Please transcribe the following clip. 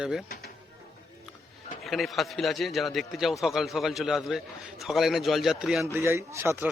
যাবে। এখানে first feel আছে, যারা দেখতে চাও সকাল সকাল চলে আসবে। সকালে এখানে জলযাত্রী আনতে যাই 7টার।